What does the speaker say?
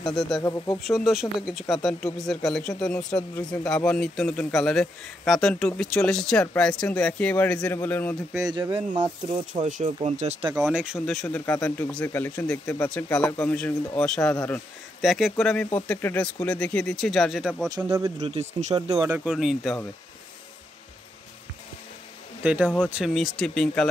আপনাদের দেখাবো খুব সুন্দর সুন্দর কিছু কাতান টু পিসের কালেকশন। তো নুসরাত বুটিক্স কিন্তু আবার নিত্য নতুন কালারে কাতান টু পিস চলে এসেছে, আর প্রাইসটা কিন্তু একেবারে রিজনেবলের মধ্যে পেয়ে যাবেন মাত্র 650 টাকা। অনেক সুন্দর সুন্দর কাতান টু পিসের কালেকশন দেখতে পাচ্ছেন, কালার কম্বিনেশন কিন্তু অসাধারণ। তো এক এক করে আমি প্রত্যেকটা ড্রেস খুলে দেখিয়ে দিচ্ছি, যার যেটা পছন্দ হবে দ্রুত স্ক্রিনশট দিয়ে অর্ডার করে নিয়ে নিতে হবে। তো এটা হচ্ছে মিষ্টি পিঙ্ক কালার।